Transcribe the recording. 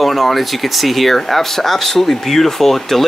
Going on, as you can see here. Absolutely beautiful, delicious.